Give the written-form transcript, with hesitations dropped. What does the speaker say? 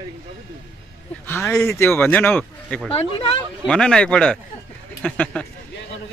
High त्यो भनिदेऊ न हौ एकपल्ट, भन न एकपल्ट।